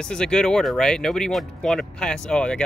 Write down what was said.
This is a good order, right? Nobody want to pass. Oh, I got.